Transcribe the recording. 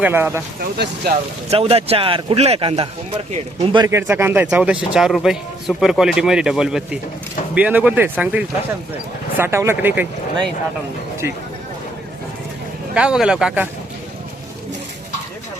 गेला दादा? 1404 रुपये. 1404. कुठला आहे कांदा? उंबरखेड. उंबरखेडचा कांदा आहे, 1404 रुपये. सुपर क्वालिटीमध्ये डबल बत्ती. बियाणं कोणतं आहे सांगता येईल का? साठवलं का नाही काही? नाही, साठवलं. ठीक. काय बघायला काका?